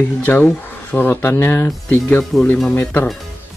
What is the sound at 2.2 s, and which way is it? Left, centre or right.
Speech, centre.